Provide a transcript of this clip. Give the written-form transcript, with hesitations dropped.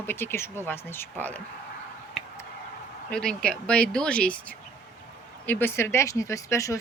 Аби тільки щоб вас не чіпали. Людоньки, байдужість і безсердечність 21